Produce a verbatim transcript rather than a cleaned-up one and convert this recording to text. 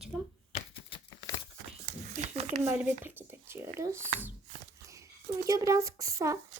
Açalım. Bakın, böyle bir paket açıyoruz. Bu video biraz kısa.